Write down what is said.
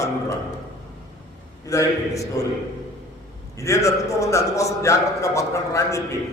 అల్లుడు రాడు. ఇది అయిపోయింది స్టోరీ. ఇదే జరుగుతూ ఉంది. అందుకోసం జాగ్రత్తగా బతకండి రా అని చెప్పి.